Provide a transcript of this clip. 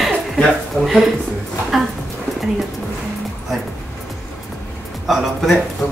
いや、タテですね。あ、ありがとうございます。はい。あ、ラップね。